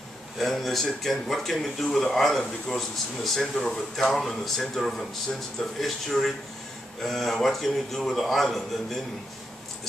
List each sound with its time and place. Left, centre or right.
0.4 s speech: centre